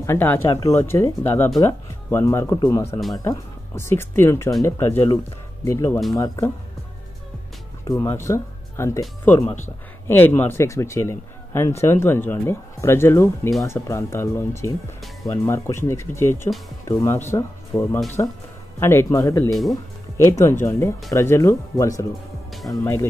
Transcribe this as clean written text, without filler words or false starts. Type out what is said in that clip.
అంటే ఆ చాప్టర్లో వచ్చేది దాదాపుగా 1 మార్క్ 2 మార్క్స్ అనమాట. సిక్స్త్ యూనిట్ చూడండి, ప్రజలు, దీంట్లో 1 మార్క్ 2 మార్క్స్ అంతే, 4 మార్క్స్, ఇంకా 8 మార్క్స్ ఎక్స్పెక్ట్ చేయలేము. And seventh one చూడండి, ప్రజలు నివాస ప్రాంతాల్లోంచి 1 mark question expect చేయొచ్చు, 2 marks, 4 marks and 8 marks అయితే లేవు. ఎయిత్ వన్ చూడండి, ప్రజలు వలసలు అండ్ మైగ్రేషన్.